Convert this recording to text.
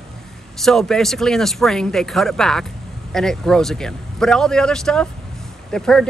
So basically in the spring, they cut it back and it grows again. But all the other stuff, the pear.